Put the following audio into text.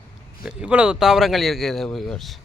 இவ்வளவு தாவரங்கள் இருக்குது வியூவர்ஸ்.